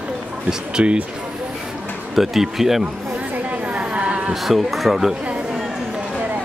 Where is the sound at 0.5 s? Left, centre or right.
Centre.